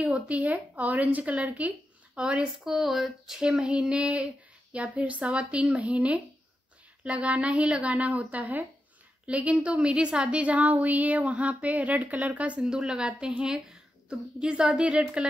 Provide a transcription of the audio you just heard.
होती है orange colour की, और इसको 6 महीने या फिर 3.25 महीने लगाना ही लगाना होता है। लेकिन तो मेरी शादी जहाँ हुई है वहाँ पे रेड कलर का सिंदूर लगाते हैं, तो मेरी शादी रेड कलर।